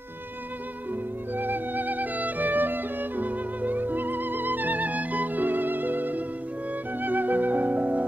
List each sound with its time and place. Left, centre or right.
1.3 s music: right